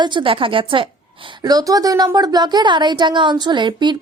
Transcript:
দেখা গেছে। রতুয়া 2 নম্বর ব্লকের আড়াইটাঙ্গা অঞ্চলের পীর।